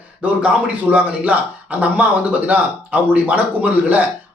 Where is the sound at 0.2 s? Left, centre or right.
Right.